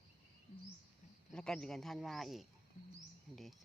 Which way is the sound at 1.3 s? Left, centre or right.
Centre.